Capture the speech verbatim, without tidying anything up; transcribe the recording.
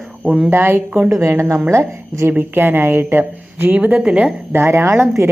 ഉണ്ടായിക്കൊണ്ട് വേണം നമ്മൾ ജപിക്കാനായിട്ട്. ജീവിതത്തിൽ ധാരാളം തിര.